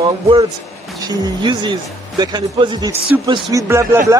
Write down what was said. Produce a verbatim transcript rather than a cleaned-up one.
Words she uses, the kind of positive, super sweet, blah blah blah.